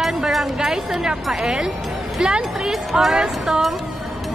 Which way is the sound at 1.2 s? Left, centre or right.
Centre.